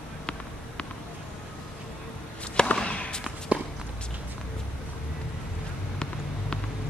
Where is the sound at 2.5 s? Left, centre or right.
Centre.